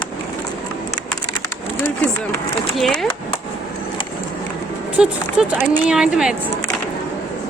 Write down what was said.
Dur kızım. Bakayım. Tut tut, anneye yardım et.